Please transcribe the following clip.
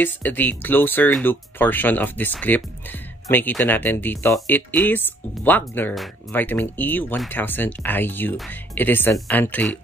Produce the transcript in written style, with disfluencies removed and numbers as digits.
Is the closer look portion of this clip. Makita natin dito, it is Wagner Vitamin E 1000 IU. It is an anti